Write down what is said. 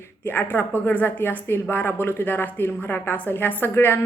ती 18 पगड जाती असतील, 12 बलुतेदार असतील, मराठा असेल, ह्या सगळ्यांना.